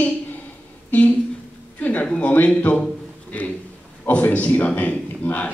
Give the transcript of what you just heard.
Y yo en algún momento, ofensivamente, mal,